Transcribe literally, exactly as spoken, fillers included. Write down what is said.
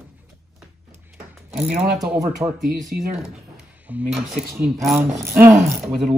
And you don't have to over torque these either. Maybe sixteen pounds with it.